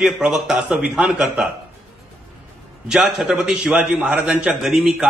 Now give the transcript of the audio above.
प्रवक्ता असं विधान करतात, ज्या छत्रपती शिवाजी महाराजांच्या गनिमी.